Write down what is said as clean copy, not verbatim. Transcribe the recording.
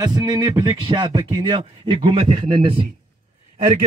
Ad sen-nini belli ccɛeb akini igguma tixnanasin. Argaz.